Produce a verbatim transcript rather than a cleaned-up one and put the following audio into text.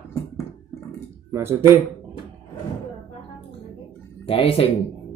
Maksudnya? Kayak sing.